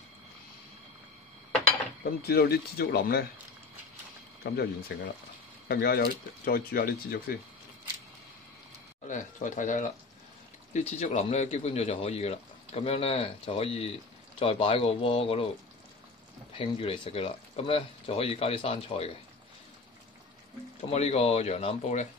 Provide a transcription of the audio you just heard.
咁煮到啲枝竹林咧，咁就完成㗎啦。咁而家有再煮下啲枝竹先。咧，再睇睇啦，啲枝竹林咧基本上就可以㗎啦。咁樣咧就可以再擺個鍋嗰度拼住嚟食㗎啦。咁咧就可以加啲生菜嘅。咁我呢個羊腩煲咧。